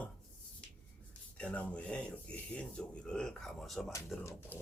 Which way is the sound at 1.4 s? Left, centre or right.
Left.